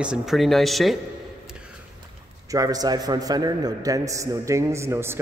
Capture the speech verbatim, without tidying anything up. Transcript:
It's in pretty nice shape. Driver's side front fender, no dents, no dings, no scuffs.